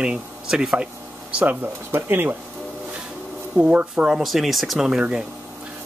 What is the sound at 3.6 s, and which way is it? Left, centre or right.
Speech, centre.